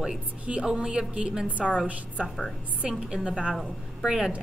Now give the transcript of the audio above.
He only of Geatmen's sorrow should suffer, sink in the battle, brand